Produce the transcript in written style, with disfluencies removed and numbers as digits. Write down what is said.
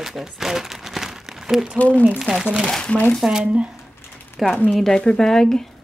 Like this, like, it totally makes sense. I mean, my friend got me a diaper bag.